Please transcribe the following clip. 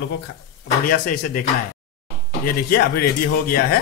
लोग को बढ़िया से इसे देखना है। ये देखिए अभी रेडी हो गया है।